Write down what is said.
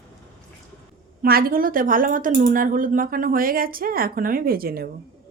মাছগুলোতে ভালো মতো নুন আর হলুদ মাখানো হয়ে গেছে, এখন আমি ভেজে নেব।